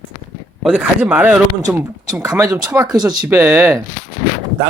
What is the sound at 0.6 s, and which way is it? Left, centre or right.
Speech, centre.